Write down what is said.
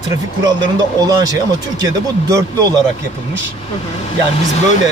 Trafik kurallarında olan şey ama Türkiye'de bu dörtlü olarak yapılmış. Yani biz böyle.